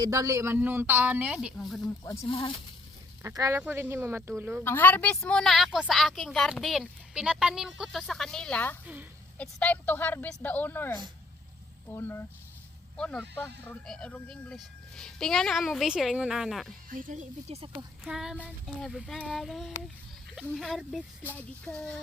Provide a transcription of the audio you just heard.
Dali man noon taan eh. Di man gud mo kuan si mahal. Akala ko din mo matulog. Ang harvest muna ako sa aking garden. Pinatanim ko to sa kanila. It's time to harvest the owner. Owner. Owner pa. Wrong English. Tinga na amo basil ingon ana. Ay, dali, videos ako. Come on, everybody. Ang harvest lagi ko.